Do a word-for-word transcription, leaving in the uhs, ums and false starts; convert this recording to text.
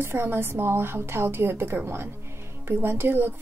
From a small hotel to a bigger one. We went to look.